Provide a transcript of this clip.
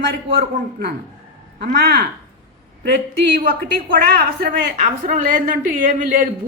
మరి కోరుకుంటున్నాను. అమ్మా, ప్రతి ఒక్కటి కూడా అవసరమే, అవసరం లేదంటూ ఏమీ లేదు.